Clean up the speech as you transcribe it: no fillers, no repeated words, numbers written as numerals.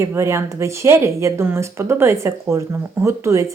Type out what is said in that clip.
Варіант вечері, я думаю, сподобається кожному. Готується.